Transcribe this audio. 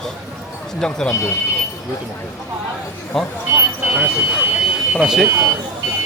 신장 사람들. 이것도 먹고. 어? 하나씩. 하나씩?